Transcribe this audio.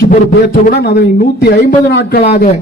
பொறுப்பேற்றவுடன் அதனை 150 நாட்களாக.